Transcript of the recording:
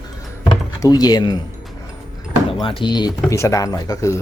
ตู้เย็น แต่ว่าที่พิสดารหน่อยก็คือ